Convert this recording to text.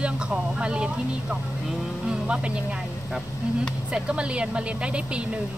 รื่องขอมาเรียนที่นี่ก่อน ว่าเป็นยังไง ครับ อือฮึเสร็จก็มาเรียนได้ปีหนึ่ง